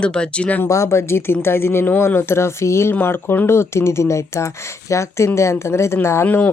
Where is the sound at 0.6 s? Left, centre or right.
Left.